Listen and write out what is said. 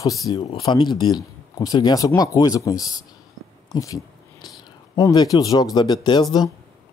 Fosse a família dele, como se ele ganhasse alguma coisa com isso. Enfim. Vamos ver aqui os jogos da Bethesda.